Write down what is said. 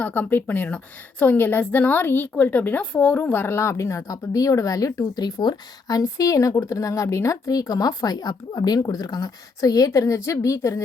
Complete பண்ணிடணும். So இங்கே less than or equal to அப்படின்னா ஃபோரும் வரலாம் அப்படின்னு அர்த்தம். அப்போ பியோட value 2, 3, 4. And C என்ன கொடுத்துருந்தாங்க அப்படின்னா 3, 5 அப்படின்னு கொடுத்துருக்காங்க. ஸோ ஏ தெரிஞ்சிருச்சு, பி தெரிஞ்சிருச்சு.